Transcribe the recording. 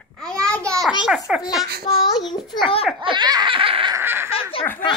I got a nice flat ball. You throw it. It's a